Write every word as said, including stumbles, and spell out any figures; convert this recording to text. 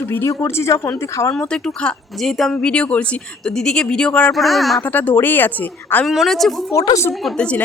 Video করছি যখন, তুই খাওয়ার মতো একটু খা, যেহেতু আমি ভিডিও করছি। তো দিদিকে ভিডিও করার পরে ওই মাথাটা ধরেই আছে, আমি মনে হচ্ছে ফটো শ্যুট করতেছি না।